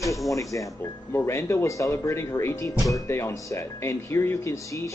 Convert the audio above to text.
Just one example. Miranda was celebrating her 18th birthday on set, and here you can see.